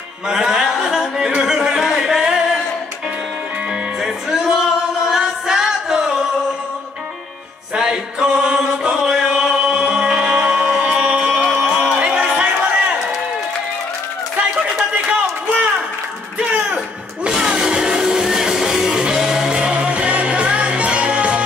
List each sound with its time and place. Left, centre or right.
0.3 s music: centre
0.8 s singing: centre
4.0 s music: centre
7.7 s music: centre
15.0 s a sound: right
16.3 s music: right